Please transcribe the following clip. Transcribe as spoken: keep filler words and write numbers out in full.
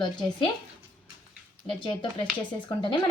వచ్చేసి ఇలా చేతితో ప్రెస్ చేసేసుకుంటేనే.